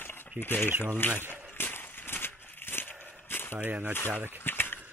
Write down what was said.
A few guys running it. Very energetic.